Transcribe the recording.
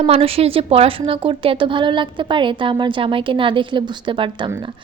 মানুষের যে পড়াশোনা করতে এত ভালো লাগতে পারে তা আমার জামাইকে না দেখলে বুঝতে পারতাম না।